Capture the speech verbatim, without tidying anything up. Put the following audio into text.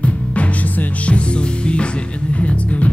She said she's so busy and her head's going.